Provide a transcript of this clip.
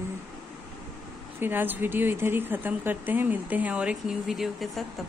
फिर आज वीडियो इधर ही ख़त्म करते हैं, मिलते हैं और एक न्यू वीडियो के साथ। तब।